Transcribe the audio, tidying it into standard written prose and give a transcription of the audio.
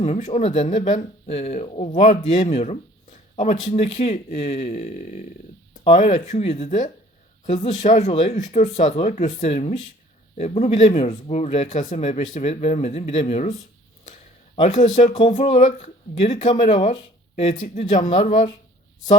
O nedenle ben o var diyemiyorum. Ama Çin'deki Aera Q7'de hızlı şarj olayı 3-4 saat olarak gösterilmiş. Bunu bilemiyoruz. Bu RKS M5'te vermediğini bilemiyoruz. Arkadaşlar, konfor olarak geri kamera var. Elektrikli camlar var.